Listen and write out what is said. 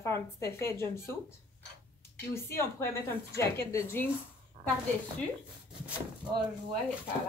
Faire un petit effet jumpsuit. Puis aussi, on pourrait mettre un petit jacket de jeans par-dessus. Oh, je vois, ça a